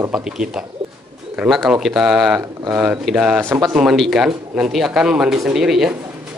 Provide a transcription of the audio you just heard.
Merpati kita. Karena kalau kita tidak sempat memandikan, nanti akan mandi sendiri ya.